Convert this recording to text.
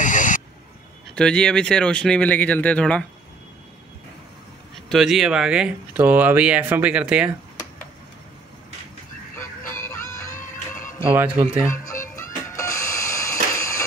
तो जी अभी से रोशनी भी लेके चलते हैं थोड़ा। तो जी अब आ गए, तो अभी FM पे करते हैं, आवाज़ खोलते हैं।